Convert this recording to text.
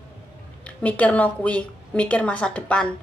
Mikirno kuwi, mikir masa depan.